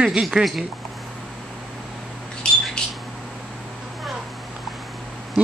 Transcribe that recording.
Cricket, cricket.